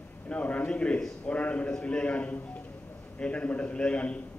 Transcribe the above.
Running race 400 meters relay కానీ 800 metres relay కానీ.